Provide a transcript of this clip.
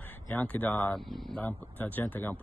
E anche da gente che è un po'